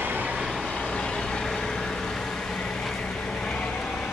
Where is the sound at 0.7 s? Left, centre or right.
Left.